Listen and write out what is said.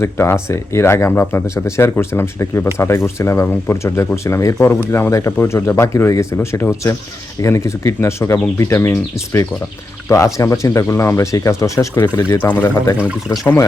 প্রজেক্টটা আছে, এর আগে আমরা আপনাদের সাথে শেয়ার করছিলাম সেটা কীভাবে ছাঁটাই করছিলাম এবং পরিচর্যা করছিলাম। এর পরবর্তীতে আমাদের একটা পরিচর্যা বাকি রয়ে গেছিলো, সেটা হচ্ছে এখানে কিছু কীটনাশক এবং ভিটামিন স্প্রে করা। তো আজকে আমরা চিন্তা করলাম আমরা সেই কাজটা শেষ করে ফেলে, যেহেতু আমাদের হাতে এখন কিছুটা সময়।